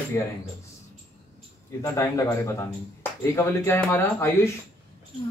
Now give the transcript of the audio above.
Pair angles. इतना time लगा रहे बताने में। ए का वैल्यू क्या है हमारा आयुष?